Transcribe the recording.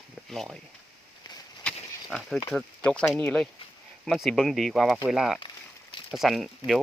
เรียบร้อย อ่ะเธอจกใส่นี่เลย มันสิเบิ่งดีกว่าว่าเวลา ประสันเดี๋ยว